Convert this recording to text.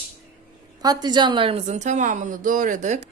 Patlıcanlarımızın tamamını doğradık.